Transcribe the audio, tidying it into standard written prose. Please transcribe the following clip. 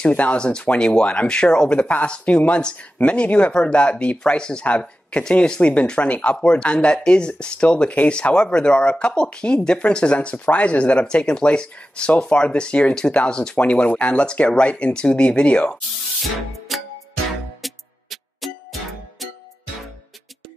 2021. I'm sure over the past few months, many of you have heard that the prices have continuously been trending upwards, and that is still the case. However, there are a couple key differences and surprises that have taken place so far this year in 2021, and let's get right into the video.